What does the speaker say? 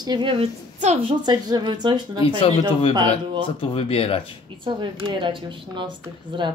Nie wiemy, co wrzucać, żeby coś na I co by tu wybrać? Co tu wybierać? I co wybierać już nos tych zdrapek.